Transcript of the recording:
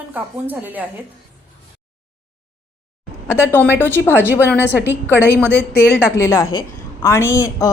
कापून झालेले आहेत. आता टोमॅटोची भाजी बनवण्यासाठी कढईमध्ये तेल टाकलेलं आहे आणि